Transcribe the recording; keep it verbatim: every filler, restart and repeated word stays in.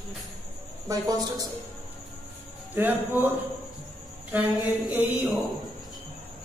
By construction. Therefore, triangle A E O.